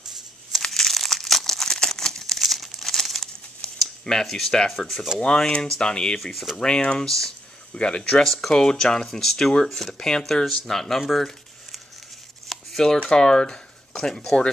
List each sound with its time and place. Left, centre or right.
0.7 s crumpling: centre
4.7 s speech: centre
5.2 s speech: centre
6.1 s speech: centre
6.5 s speech: centre
7.0 s speech: centre
7.7 s speech: centre
12.4 s a sound: centre
13.1 s speech: centre